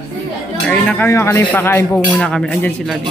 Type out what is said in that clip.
Kain na kami mga kalingap, pakain po muna kami. Andyan sila.